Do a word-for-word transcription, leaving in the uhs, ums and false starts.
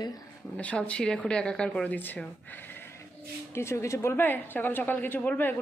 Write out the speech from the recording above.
মানে সব ছিঁড়ে খুঁড়ে একাকার করে দিচ্ছে ও। কিছু কিছু বলবে সকাল সকাল, কিছু বলবে?